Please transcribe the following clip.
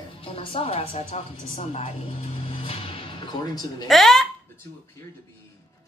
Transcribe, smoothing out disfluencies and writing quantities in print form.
And I saw her outside talking to somebody. According to the neighbor, the two appeared to be.